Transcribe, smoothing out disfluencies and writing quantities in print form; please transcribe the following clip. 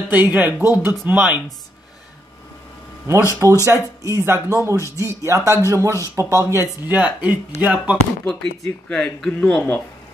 Этой игре Golden Mines. Можешь получать и за гномов жди, а также можешь пополнять для покупок этих гномов.